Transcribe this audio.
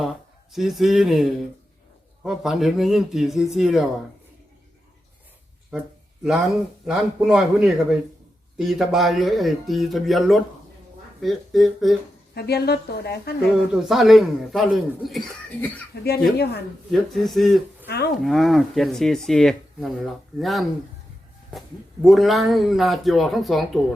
44 นี่ พอฝันเห็นแม่ญิงตี 44 แล้วอะ ก็หลานผู้น้อยผู้นี้ก็ไปตีทะบายเลย เอ้ย ตีทะเบียนรถ เป๊ะ เป๊ะ เป๊ะ ทะเบียนรถตัวใด คันใด ตัวซาเล้ง ซาเล้ง ทะเบียนหยังอยู่หั่น 744 เอ้า อ้าว 744 นั่นล่ะ งานบนล่างน่าจะออกทั้งสองตัว